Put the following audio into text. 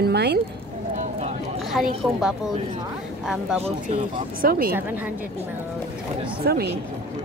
And mine? Honeycomb bubble tea. Show me. 700 milliliters. Show me.